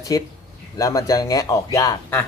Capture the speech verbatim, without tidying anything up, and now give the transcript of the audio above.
ชิด แล้วมันจะแงะออกยากอ่ะ